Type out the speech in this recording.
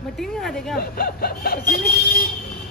मट्टी नहीं खाते क्या?